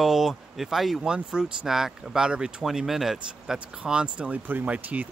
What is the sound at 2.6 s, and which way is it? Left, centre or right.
Speech, centre.